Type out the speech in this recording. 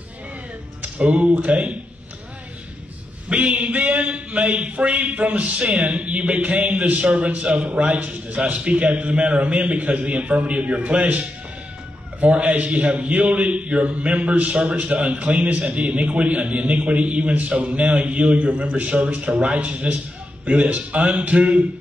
Okay. Being then made free from sin, you became the servants of righteousness. I speak after the manner of men because of the infirmity of your flesh. For as ye have yielded your members servants to uncleanness and to iniquity, unto iniquity, even so now yield your members servants to righteousness. Look at this. Unto